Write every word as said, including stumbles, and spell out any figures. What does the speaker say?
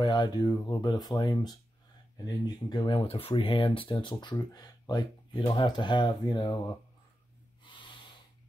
I do, a little bit of flames, and then you can go in with a freehand stencil. True, like you don't have to have, you know, a